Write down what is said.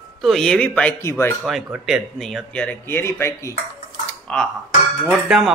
તો એવી પાકી ભાઈ, કઈ ઘટે જ નહીં અત્યારે કેરી પાકી. આહા, મોઢામાં.